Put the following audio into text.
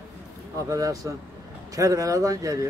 Affedersin, Kerbela'dan geliyor.